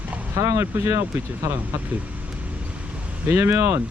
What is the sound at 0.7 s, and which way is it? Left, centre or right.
Speech, right.